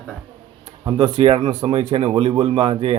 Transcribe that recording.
આમ તો શિયાળાનો સમય છે અને વોલીબોલમાં જે.